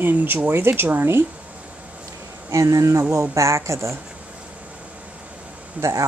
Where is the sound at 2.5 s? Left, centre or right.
Right.